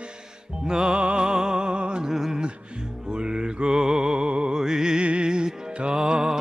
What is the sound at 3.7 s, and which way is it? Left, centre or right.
Music, centre.